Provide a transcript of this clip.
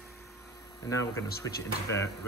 And now we're going to switch it into